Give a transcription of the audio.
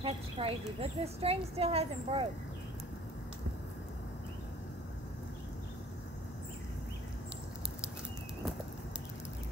That's crazy, but the string still hasn't broke.